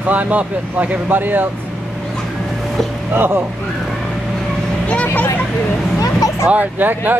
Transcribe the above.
Climb up it like everybody else. Oh. All right, Jack. No,